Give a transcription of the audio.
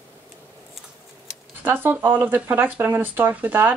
That's not all of the products, but I'm going to start with that.